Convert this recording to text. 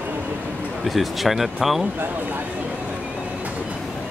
This is Chinatown.